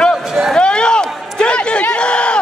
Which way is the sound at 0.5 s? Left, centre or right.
Centre.